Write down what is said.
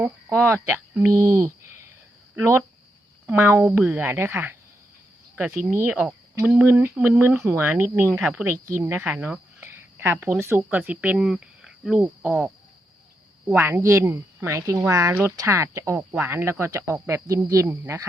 ก็จะมี รส เมาเบื่อด้วยค่ะ ก็สิมีออกมึนๆมึนๆหัวนิดนึงค่ะ ผู้ใดกินนะคะเนาะ ถ้าผลสุกก็สิเป็นลูกออก หวานเย็น หมายถึงว่ารสชาติจะออกหวานแล้วก็จะออกแบบเย็นๆนะคะ